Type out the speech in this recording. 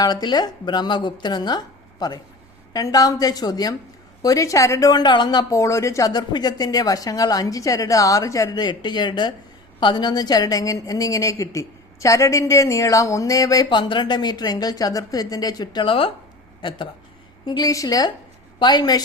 മലയാളത്തിൽ ബ്രഹ്മഗുപ്തനെന്ന് പറയും. രണ്ടാമത്തെ ചോദ്യം, ഒരു ചരട് കൊണ്ട് അളന്നപ്പോൾ ഒരു ചതുർഭുജത്തിന്റെ വശങ്ങൾ 5 ചരട്, 6 ചരട്, 8 ചരട്, 11 ചരട് എന്നിങ്ങനെ കിട്ടി. ചരടിന്റെ നീളം 1/12 മീറ്റർ എങ്കിൽ ചതുർഭുജത്തിന്റെ ചുറ്റളവ് എത്ര? ഇംഗ്ലീഷിൽ വൈൽ.